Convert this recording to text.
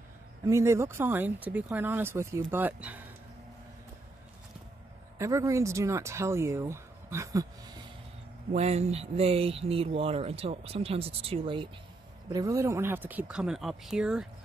I mean, they look fine, to be quite honest with you, but evergreens do not tell you when they need water until sometimes it's too late. But I really don't want to have to keep coming up here.